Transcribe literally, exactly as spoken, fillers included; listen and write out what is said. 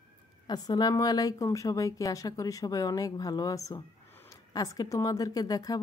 আসসালামু আলাইকুম সবাইকে, আশা করি সবাই অনেক ভালো আছো। আজকে তোমাদেরকে দেখাবো।